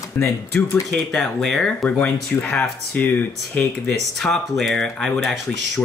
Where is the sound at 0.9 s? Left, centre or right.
Centre.